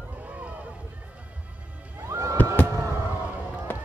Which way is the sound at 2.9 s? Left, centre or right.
Right.